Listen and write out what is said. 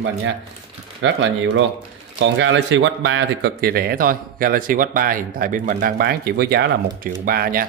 Mình nha, rất là nhiều luôn. Còn Galaxy Watch 3 thì cực kỳ rẻ thôi. Galaxy Watch 3 hiện tại bên mình đang bán chỉ với giá là 1,3 triệu nha.